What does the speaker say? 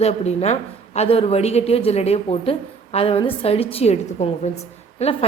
அப்படின்னா அதை ஒரு வடிகட்டியோ ஜல்லடையோ போட்டு அதை வந்து சடித்து எடுத்துக்கோங்க ஃப்ரெண்ட்ஸ். நல்லா.